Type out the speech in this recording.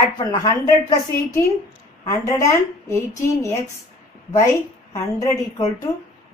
Add பண்ணலாம். 100 plus 18, 118 x by 100 equal to.